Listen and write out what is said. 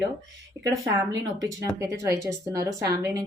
ఇక్కడ ఫ్యామిలీని ఒప్పించడానికి అయితే ట్రై చేస్తున్నారు. ఫ్యామిలీ నుంచి.